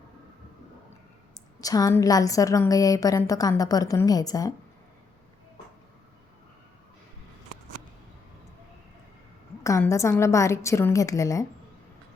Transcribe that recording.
छान लालसर रंग येईपर्यंत कांदा परतून घ्यायचा आहे. कांदा चांगला बारीक चिरून घेतलेला आहे.